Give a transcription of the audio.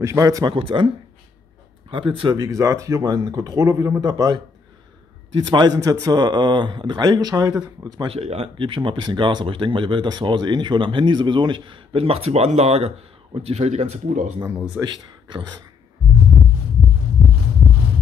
Ich mache jetzt mal kurz an. Habe jetzt, wie gesagt, hier meinen Controller wieder mit dabei. Die zwei sind jetzt in Reihe geschaltet. Jetzt gebe ich hier mal ein bisschen Gas, aber ich denke mal, ihr werdet das zu Hause eh nicht hören, am Handy sowieso nicht. Wenn, macht es über Anlage und die fällt die ganze Bude auseinander. Das ist echt krass.